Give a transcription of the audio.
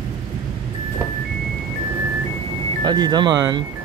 Adi naman.